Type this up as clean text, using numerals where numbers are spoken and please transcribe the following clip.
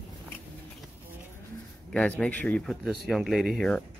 Guys, make sure you put this young lady here.